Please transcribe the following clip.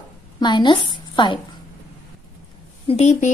minus 5। DB।